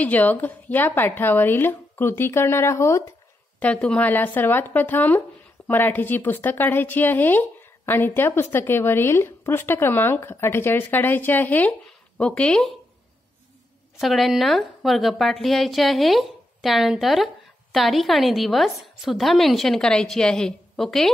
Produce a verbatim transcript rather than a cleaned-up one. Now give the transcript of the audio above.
जग या पाठावरील कृती करणार आहोत. तर तुम्हाला सर्वात प्रथम मराठीची पुस्तक काढायची आहे आणि त्या पुस्तकेवरील पृष्ठ क्रमांक अठ्ठेचाळीस काढायचे आहे. ओके, सगळ्यांना वर्गपाठ लिहायचे आहे. त्यानंतर तारीख आणि दिवस सुद्धा मेन्शन करायची आहे. ओके.